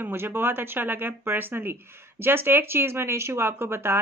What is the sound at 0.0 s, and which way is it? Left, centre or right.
Speech, right.